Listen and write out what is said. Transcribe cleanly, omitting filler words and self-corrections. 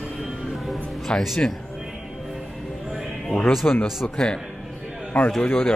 海信50寸的 4K，299.